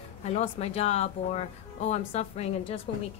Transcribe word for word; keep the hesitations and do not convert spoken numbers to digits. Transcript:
I lost my job, or, oh, I'm suffering. And just when we